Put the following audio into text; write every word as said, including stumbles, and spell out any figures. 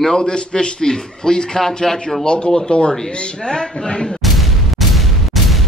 Know this fish thief, please contact your local authorities. Exactly.